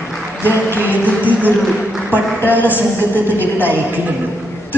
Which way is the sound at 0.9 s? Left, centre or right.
Right.